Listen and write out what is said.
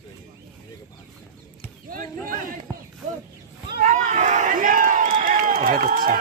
बहुत अच्छा।